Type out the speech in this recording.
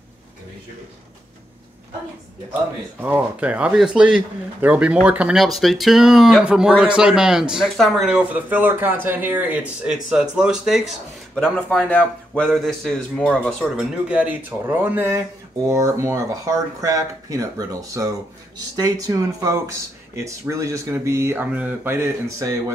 Can I use your piece? Oh, yes. Amazing. Oh, okay. Obviously, there will be more coming up. Stay tuned for more excitement. Next time we're gonna go for the filler content here. It's low stakes, but I'm gonna find out whether this is more of a sort of a nougat-y torrone or more of a hard crack peanut brittle. So stay tuned, folks. It's really just gonna be, I'm gonna bite it and say whether.